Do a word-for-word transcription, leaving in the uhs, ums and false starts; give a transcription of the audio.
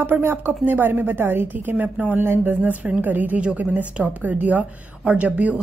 पर मैं आपको अपने बारे में बता रही थी कि मैं अपना online business run कर रही थी, जो कि मैंने स्टॉप कर दिया और जब भी।